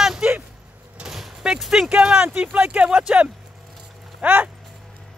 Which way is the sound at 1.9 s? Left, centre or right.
Centre.